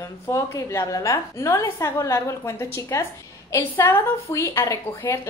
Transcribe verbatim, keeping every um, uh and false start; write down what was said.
Enfoque y bla, bla, bla. No les hago largo el cuento, chicas. El sábado fui a recoger.